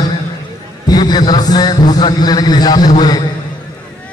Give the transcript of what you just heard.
Team के तरफ से दूसरा किक लेने के लिए जाते हुए।